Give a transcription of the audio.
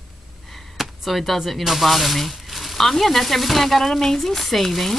So it doesn't, you know, bother me. Yeah, that's everything I got at Amazing Savings.